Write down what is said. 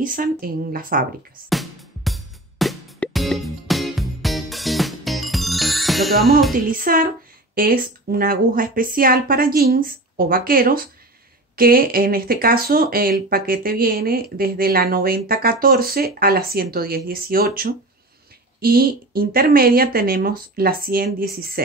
Utilizan en las fábricas. Lo que vamos a utilizar es una aguja especial para jeans o vaqueros, que en este caso el paquete viene desde la 90-14 a la 110-18 y intermedia tenemos la 100-16.